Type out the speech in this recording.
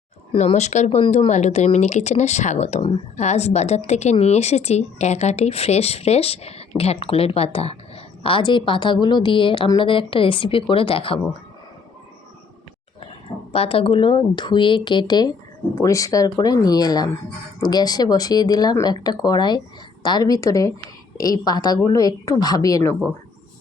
নমস্কার বন্ধু, মালতীর মিনি কিচেনে স্বাগতম। আজ বাজার থেকে নিয়ে এসেছি এক আঁটি ফ্রেশ ফ্রেশ ঘ্যাটকলের পাতা। আজ এই পাতাগুলো দিয়ে আপনাদের একটা রেসিপি করে দেখাবো। পাতাগুলো ধুয়ে কেটে পরিষ্কার করে নিয়ে এলাম। গ্যাসে বসিয়ে দিলাম একটা কড়াই, তার ভিতরে এই পাতাগুলো একটু ভাবিয়ে নেব।